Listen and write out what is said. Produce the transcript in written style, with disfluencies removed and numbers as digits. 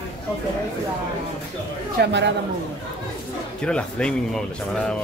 ¿O queréis la Llamarada Mole? Quiero la Flaming Mole, la llamarada.